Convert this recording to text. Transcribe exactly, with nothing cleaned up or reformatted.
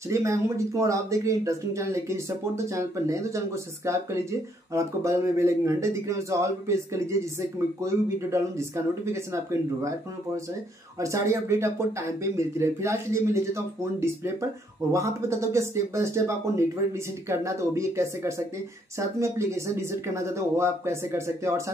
चलिए मैं हूं अजीत कुमार और आप देख रहे हैं इंटरेस्टिंग चैनल। लेकिन support the channel पर नए तो चैनल को सब्सक्राइब कर लीजिए और आपको बगल में बेल आइकन घंटे दिख रहे हैं उसे ऑल पे प्रेस कर लीजिए, जिससे कि मैं कोई भी वीडियो डालूं जिसका नोटिफिकेशन आपके एंड्रॉइड फोन में पहुंच जाए और सारी अपडेट आपको टाइम पे मिलती रहे। फिलहाल चलिए मैं ले जाता हूँ फोन डिस्प्ले पर और वहां पे बताता हूँ कि step by step आपको नेटवर्क रीसेट करना है तो वो भी कैसे कर सकते हैं, साथ में एप्लीकेशन रीसेट करना चाहते हो वो आप कैसे कर सकते हैं और साथ।